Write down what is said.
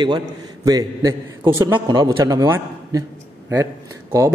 Về đây, công suất max của nó là 150W nhé. Red có.